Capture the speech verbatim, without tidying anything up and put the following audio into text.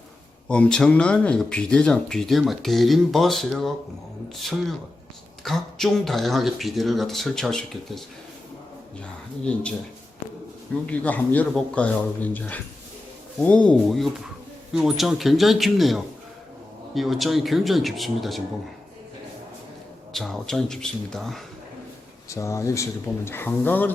엄청나네. 이거 비데장, 비데, 막 대림버스 이래갖고 막 엄청나게 각종 다양하게 비데를 갖다 설치할 수 있게 됐어요. 야, 이게 이제 여기가 한번 열어볼까요? 여기 이제 오, 이거 이 옷장 굉장히 깊네요. 이 옷장이 굉장히 깊습니다. 지금 보면. 자, 옷장이 깊습니다. 자, 여기서 이렇게 보면 한강을.